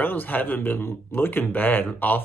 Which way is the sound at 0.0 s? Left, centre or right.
Left.